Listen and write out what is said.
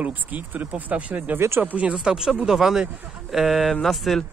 Lubski, który powstał w średniowieczu, a później został przebudowany na styl